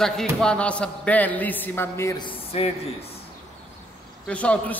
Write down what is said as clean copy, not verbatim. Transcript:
Aqui com a nossa belíssima Mercedes. Pessoal, eu trouxe